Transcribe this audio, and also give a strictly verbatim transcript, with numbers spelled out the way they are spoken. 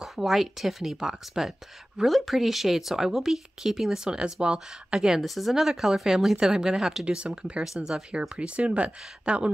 quite Tiffany box, but really pretty shade. So I will be keeping this one as well. Again, this is another color family that I'm gonna have to do some comparisons of here pretty soon, but that one